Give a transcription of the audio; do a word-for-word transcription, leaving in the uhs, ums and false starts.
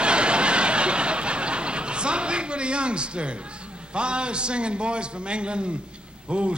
Something for the youngsters. Five singing boys from England who